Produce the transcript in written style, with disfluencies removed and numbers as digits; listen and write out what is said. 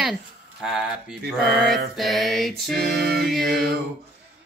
Happy birthday to you.